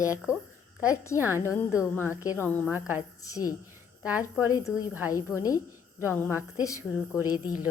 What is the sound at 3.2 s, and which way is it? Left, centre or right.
Speech, centre.